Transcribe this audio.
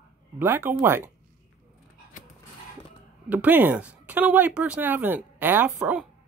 Black or white? Depends. Can a white person have an afro?